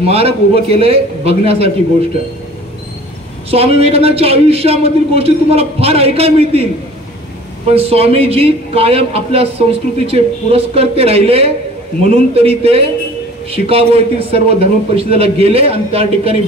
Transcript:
स्मारक उभं केलंय, बघण्यासारखी गोष्ट आहे. स्वामी विवेकानंदांच्या आयुष्यामधील गोष्टी तुम्हाला फार ऐकायला मिळतील, पण स्वामीजी कायम आपल्या संस्कृतीचे पुरस्कर्ते राहिले, म्हणून तरी ते शिकागो येथील सर्व धर्म परिषदेला गेले आणि त्या ठिकाणी.